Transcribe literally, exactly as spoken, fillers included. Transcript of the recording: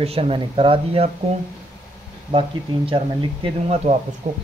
Question मैंने करा दिया आपको, बाकी तीन चार मैं लिख के दूंगा तो आप उसको।